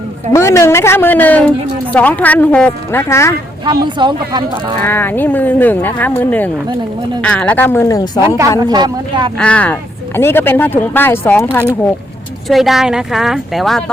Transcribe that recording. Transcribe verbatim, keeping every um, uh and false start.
มือหนึ่งนะคะ มือหนึ่งสองพันหกนะคะ ถ้ามือสองก็พันกว่าบาท อ่า นี่มือหนึ่งนะคะ มือหนึ่ง มือหนึ่งมือหนึ่ง อ่า แล้วก็มือหนึ่งสองพันหก เหมือนกัน อ่า อันนี้ก็เป็นผ้าถุงป้ายสองพันหกช่วยได้นะคะ แต่ว่า